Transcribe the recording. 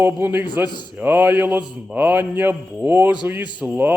У них засяяло знання Божої слави.